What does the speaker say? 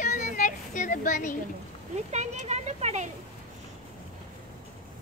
Next to the bunny. Me están llegando para el.